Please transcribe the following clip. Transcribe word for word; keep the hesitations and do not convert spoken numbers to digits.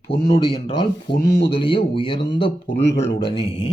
பொன்னொடு என்றால் பொன் முதலிய உயர்ந்த பொருள்களுடனே.